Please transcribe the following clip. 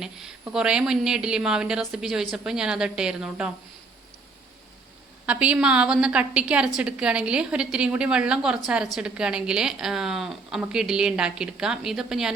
അപ്പോൾ കുറേ മുന്നേ ഇഡ്ഡലി മാവിന്റെ റെസിപ്പി ചോദിച്ചപ്പോൾ ഞാനത് ഇട്ടായിരുന്നു കേട്ടോ. അപ്പോൾ ഈ മാവൊന്ന് കട്ടിക്ക് അരച്ചെടുക്കുകയാണെങ്കിൽ, ഒരിത്തിരിയും കൂടി വെള്ളം കുറച്ച് അരച്ചെടുക്കുകയാണെങ്കിൽ നമുക്ക് ഇഡ്ഡലി ഉണ്ടാക്കിയെടുക്കാം. ഇതിപ്പോൾ ഞാൻ